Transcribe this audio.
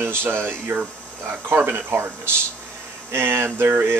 Is your carbonate hardness, and there